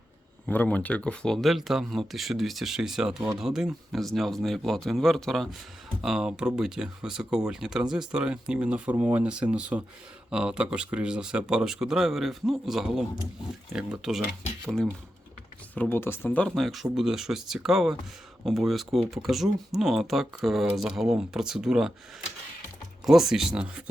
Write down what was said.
В ремонті EcoFlow Delta на 1260 Вт годин. Зняв з неї плату інвертора, пробиті високовольтні транзистори, іменно формування синусу, також, скоріш за все, парочку драйверів. Ну, загалом, якби теж по ним робота стандартна. Якщо буде щось цікаве, обов'язково покажу. Ну, а так, загалом процедура класична.